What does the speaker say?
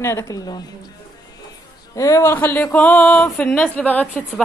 هذاك اللون. ايوا نخليكم في الناس اللي باغا تمشي.